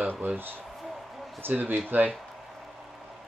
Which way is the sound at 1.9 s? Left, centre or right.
Right.